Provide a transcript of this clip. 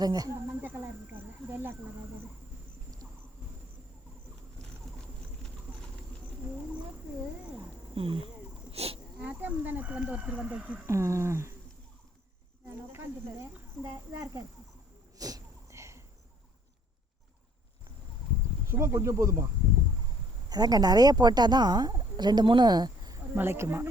இந்த மஞ்சள் கலர் இருக்காரு, இந்த வெள்ளை கலர் அது. நேற்று ம். அதான் முந்தா நேற்று வந்து ஒருத்தர் வந்து வச்சு நான் உட்காந்துருந்தேன். இந்த இதாக இருக்காரு. சும்மா கொஞ்சம் போதுமா? அதாங்க, நிறைய போட்டால் தான் 2-3 முளைக்குமா.